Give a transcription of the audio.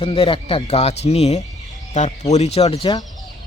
পছন্দের একটা গাছ নিয়ে তার পরিচর্যা।